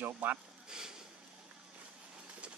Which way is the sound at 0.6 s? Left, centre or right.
Centre.